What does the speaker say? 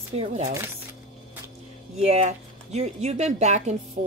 Spirit, what else? Yeah, you've been back and